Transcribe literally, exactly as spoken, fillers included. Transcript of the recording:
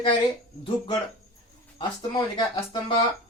काय रे? धूपगड. अस्थमा म्हणजे काय? अस्तंबा.